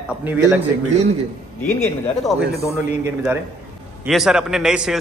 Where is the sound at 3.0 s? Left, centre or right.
Centre.